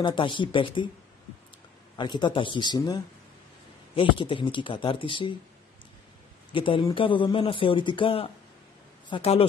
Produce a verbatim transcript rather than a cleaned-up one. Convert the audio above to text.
Ένα ταχύ παίχτη, αρκετά ταχύς είναι, έχει και τεχνική κατάρτιση. Για τα ελληνικά δεδομένα θεωρητικά θα καλώς.